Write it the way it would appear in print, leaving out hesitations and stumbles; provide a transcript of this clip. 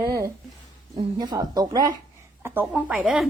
อ อย่าฝ่าตกเด้อ ตกลงไปเด้อ